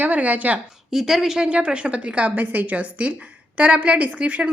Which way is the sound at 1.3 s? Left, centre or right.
Right.